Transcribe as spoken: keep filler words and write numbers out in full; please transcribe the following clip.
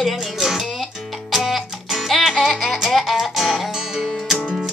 And you go, eh, eh, eh, eh, eh, eh, eh, eh.